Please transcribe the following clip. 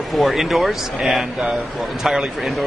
For indoors and well, entirely for indoors.